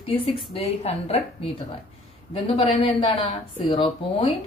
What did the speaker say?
56/100 meter ആയി. ഇതെന്ന് പറയുന്നത് എന്താണ്? 0.